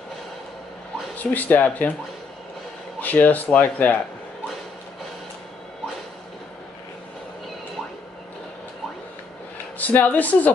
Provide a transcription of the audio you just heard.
So we stabbed him just like that. So now this is a